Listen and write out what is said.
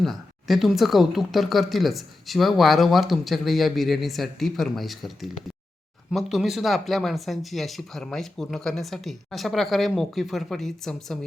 ना, ते तुमचं कौतुक तर करतीलच, शिवाय वारंवार तुमच्याकडे या बिर्याणीसाठी फरमाईश करतील. मग तुम्ही सुद्धा आपल्या माणसांची अशी फरमाईश पूर्ण करण्यासाठी अशा प्रकारे मोकळी फडफडीत चमचमीत.